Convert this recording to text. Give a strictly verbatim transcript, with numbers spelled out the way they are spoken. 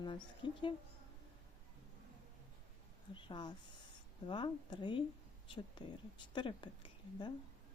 У нас скільки? Раз, два, три, чотири. Чотири петлі, да?